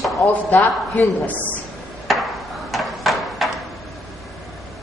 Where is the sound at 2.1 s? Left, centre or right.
Centre.